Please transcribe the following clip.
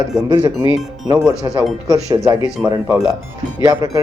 गंभीर जखमी 9 वर्षाचा उत्कर्ष जागीच मरण पावला. या प्रकरणी.